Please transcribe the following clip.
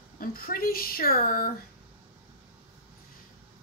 I'm pretty sure.